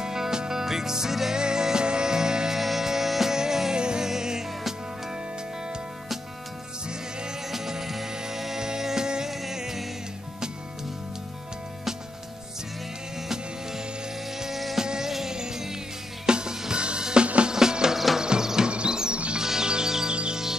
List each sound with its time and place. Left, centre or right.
0.0 s music: centre
2.5 s music: centre
3.7 s music: right
7.5 s music: centre
9.3 s music: centre
14.8 s music: centre
17.9 s music: centre
18.2 s music: right
18.7 s music: right
19.3 s music: right